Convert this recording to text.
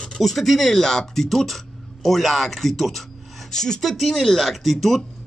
¿Usted tiene la aptitud o la actitud? Si usted tiene la actitud,